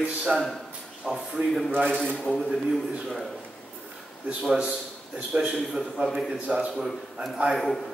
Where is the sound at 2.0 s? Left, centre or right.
Centre.